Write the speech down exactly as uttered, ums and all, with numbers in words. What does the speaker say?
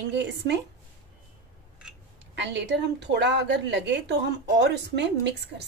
इसमें। And later हम थोड़ा अगर लगे तो हम और उसमें मिक्स कर।